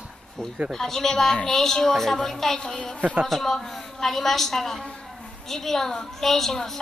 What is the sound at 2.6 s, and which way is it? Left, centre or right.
Speech, left.